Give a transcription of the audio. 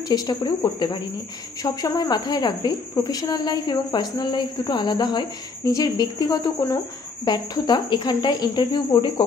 চেষ্টা করেও করতে পারিনি। সবসময় মাথায় রাখবে, প্রফেশনাল লাইফ এবং পার্সোনাল লাইফ দুটো আলাদা হয়। নিজের ব্যক্তিগত কোনো ব্যর্থতা এখানটায় ইন্টারভিউ বোর্ডে।